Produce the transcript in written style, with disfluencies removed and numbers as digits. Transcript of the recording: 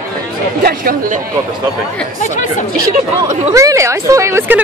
Oh God, that's lovely. You should have bought them. Really? I thought it was going to